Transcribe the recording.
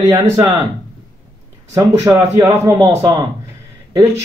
Eləyənisən. Sən bu şəraiti yaratmamalısan. Elə.